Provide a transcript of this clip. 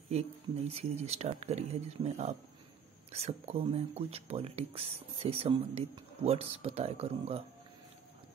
एक नई series start करी है जिसमें आप सबको मैं कुछ पॉलिटिक्स से संबंधित वर्ड्स बताया करूँगा।